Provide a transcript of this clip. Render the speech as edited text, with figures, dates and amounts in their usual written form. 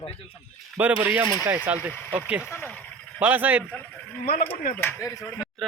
बरं बरं, या मग, काय चालतंय. ओके बाळासाहेब. मला कुठे नेता?